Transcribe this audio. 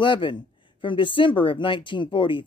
11 from December of 1943.